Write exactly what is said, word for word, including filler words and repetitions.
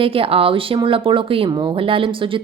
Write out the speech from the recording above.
ആവശ്യമുള്ളപ്പോഴൊക്കെയും മോഹൻലാലും സുചിത്രയും.